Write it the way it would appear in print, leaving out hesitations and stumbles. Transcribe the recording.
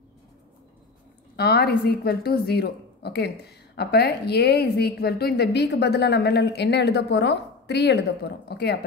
R is equal to 0. Okay, அப்போ A is equal to இந்த பிக்கு பதிலாக நம்ம என்ன எழுத போகிறோம்? 3 எழுத போகிறோம். ஓகே, அப்போ.